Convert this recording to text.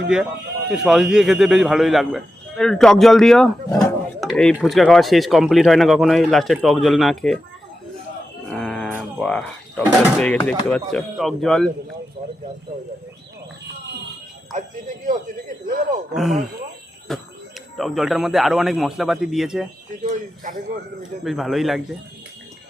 দিয়ে সস দিয়ে খেতে বেশ ভালোই লাগবে। একটু টক জল দিও। এই ফুচকা খাওয়া শেষ কমপ্লিট হয় না কখনোই লাস্টে টক জল না খেয়ে। বাহ, টক জল পেয়ে গেছি, দেখতে পাচ্ছ টক জল। টক জলটার মধ্যে আরও অনেক মশলাপাতি দিয়েছে, বেশ ভালোই লাগছে।